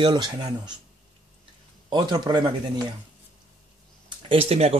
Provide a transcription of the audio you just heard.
Los enanos. Otro problema que tenía. Este me ha